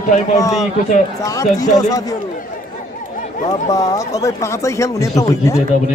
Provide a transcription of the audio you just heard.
Time out लिएको छ। 4-0 साथीहरू। बाबा कतै पाँचै खेल हुने त होइन।